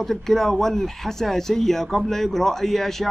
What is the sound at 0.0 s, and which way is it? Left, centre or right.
A man's voice, centre.